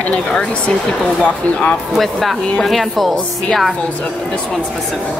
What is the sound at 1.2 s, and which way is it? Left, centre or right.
Speech, left.